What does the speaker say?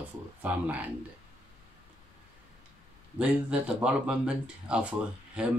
Farmland. With the development of